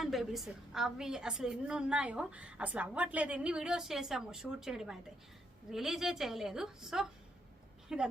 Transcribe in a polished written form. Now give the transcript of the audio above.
Babies అవి అసలు ఎన్ని ఉన్నాయో అసలు అవ్వట్లేదు. ఎన్ని వీడియోస్ చేసాము షూట్ చేయడం అయితే రిలీజే చేయలేదు. సో.